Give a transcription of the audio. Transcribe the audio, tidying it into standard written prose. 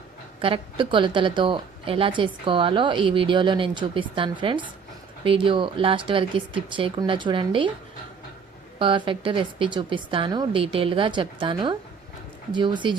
Correct కొలతలతో ఎలా చేసుకోవాలో ఈ వీడియోలో నేను చూపిస్తాను friends. Video last వరకు స్కిప్ చేయకుండా చూడండి. పర్ఫెక్ట్ రెసిపీ చూపిస్తాను, డీటెయిల్గా చెప్తాను. జ్యూసీ.